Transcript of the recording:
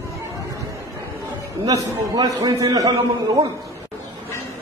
الناس في البلايص اخرين تيلوحوا لهم الورد.